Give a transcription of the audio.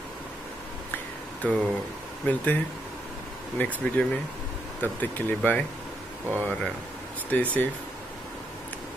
तो मिलते हैं नेक्स्ट वीडियो में, तब तक के लिए बाय और स्टे सेफ।